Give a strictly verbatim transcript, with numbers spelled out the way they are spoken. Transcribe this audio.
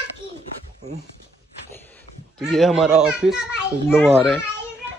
तो ये हमारा ऑफिस, लोग आ रहे हैं।